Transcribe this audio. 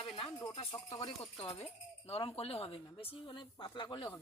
হবে না, ডোটা শক্ত করে করতে হবে, নরম করলে হবে না, বেশি মানে পাতলা করলে হবে।